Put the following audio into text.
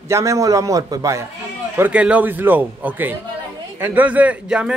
Llamémoslo amor, pues vaya. Porque love is love, ok. Entonces, llamé.